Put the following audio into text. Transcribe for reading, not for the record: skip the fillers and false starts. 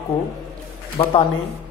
आपको बताने।